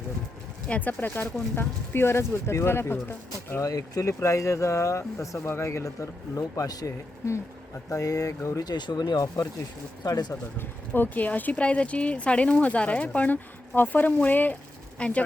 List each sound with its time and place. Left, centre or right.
0.7 s speech: left
3.6 s speech: left
7.9 s speech: left
8.6 s speech: left
9.2 s speech: left
10.0 s speech: left
10.6 s speech: left